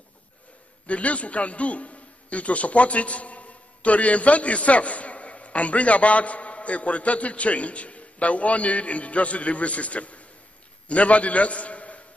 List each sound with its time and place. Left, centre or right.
0.8 s a man's voice: left